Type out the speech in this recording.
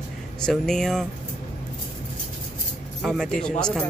So now all my digital's coming.